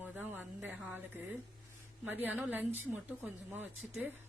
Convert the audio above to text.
தான் வந்தேன் ஹாலுக்கு. மதியானம் லஞ்ச் மட்டும் கொஞ்சமாக வச்சுட்டு.